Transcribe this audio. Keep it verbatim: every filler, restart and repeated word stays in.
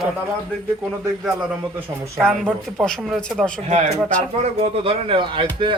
খাওয়া দিক দিয়ে কোনো দিক দিয়ে আল্লাহর রহমতে সমস্যা নাই। কান ভর্তি পশম রয়েছে দর্শক হ্যাঁ দেখতে পাচ্ছেন। তারপরে গত ধরেন আইতে।